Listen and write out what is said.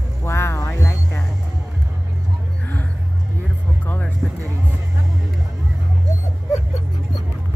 Wow, I like that. Beautiful colors, Patooties.